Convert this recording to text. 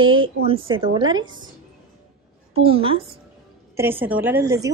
De 11 dólares. Pumas, 13 dólares. Les digo.